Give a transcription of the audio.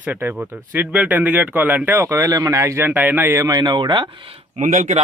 Set అయిపోతుంది. Seat belt ఎందుకు పెట్టుకోవాలంటే ఒకవేళ ఏమైనా యాక్సిడెంట్ అయినా ఏమైనా కూడా ముందరికి.